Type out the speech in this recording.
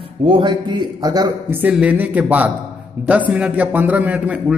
वो है कि अगर इसे लेने के बाद 10 मिनट या 15 मिनट में।